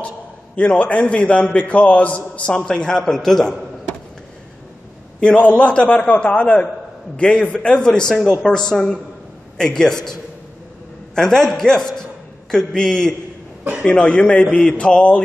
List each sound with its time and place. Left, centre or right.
0.6 s a man's voice: left
5.2 s a man's voice: left
11.1 s speech: centre